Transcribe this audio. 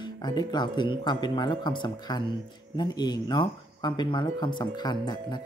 ได้กล่าวถึงความเป็นมาและความสำคัญนั่นเองเนาะความเป็นมาและความสำคัญนะ